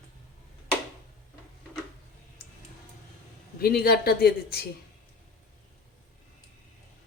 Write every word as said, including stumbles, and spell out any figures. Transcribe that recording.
ভিনিগারটা দিয়ে দিচ্ছি।